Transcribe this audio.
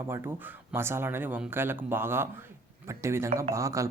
పాటు మసాలా అనేది వంకాయలకు బాగా పట్టే విధంగా బాగా.